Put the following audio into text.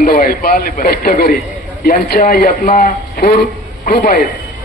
बांधव आहेत, कष्टकरी, यांच्या यातना खूप आहेत.